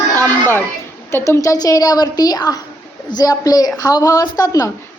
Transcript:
आंबट. तर तुमच्या चेहऱ्यावरती जे आपले हावभाव असतात ना.